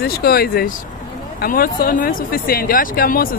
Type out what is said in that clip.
As coisas. Amor só não é suficiente. Eu acho que amor.